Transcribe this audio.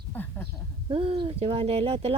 เออจะว่าได้แล้วแต่